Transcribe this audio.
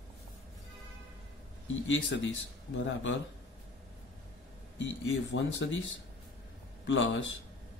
ઈ એ સદિશ બરાબર EA1 સદિશ પ્લસ.